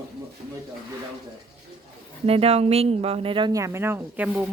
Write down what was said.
ในดองมิ่งบ่ในดองหยาแม่น้องแก้มบุ๋ม